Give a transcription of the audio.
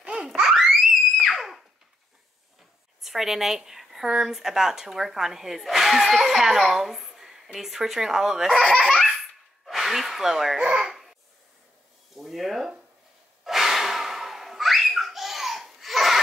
It's Friday night. Herm's about to work on his acoustic panels, and he's torturing all of us with this leaf blower. Oh yeah?